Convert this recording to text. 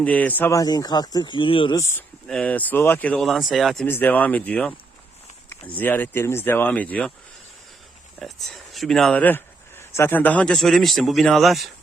Şimdi sabahleyin kalktık, yürüyoruz. Slovakya'da olan seyahatimiz devam ediyor. Ziyaretlerimiz devam ediyor. Evet, şu binaları zaten daha önce söylemiştim. Bu binalar